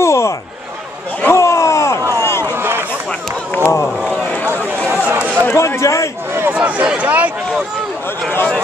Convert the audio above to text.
Go on! Go on! Oh. Go on, Jake! Jake!